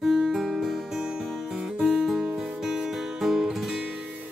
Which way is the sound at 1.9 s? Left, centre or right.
Centre.